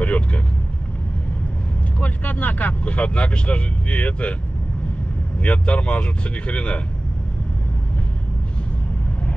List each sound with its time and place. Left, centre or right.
0.0 s vehicle: left
2.0 s speech: left
5.4 s speech: left